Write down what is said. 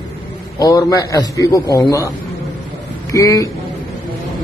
और मैं एसपी को कहूंगा कि।